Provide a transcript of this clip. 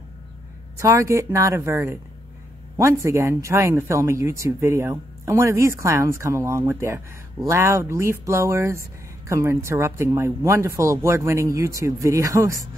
Target not averted. Once again, trying to film a YouTube video, and one of these clowns come along with their loud leaf blowers, come interrupting my wonderful award-winning YouTube videos.